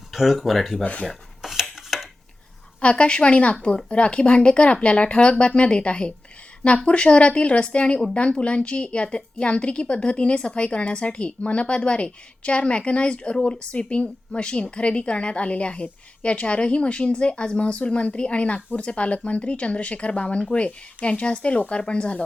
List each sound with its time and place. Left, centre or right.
0.1 s speech: centre
1.4 s stir: centre
1.7 s dishes: centre
2.8 s a woman's voice: left